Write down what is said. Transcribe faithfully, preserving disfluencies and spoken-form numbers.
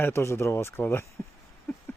Я теж дрова складаю.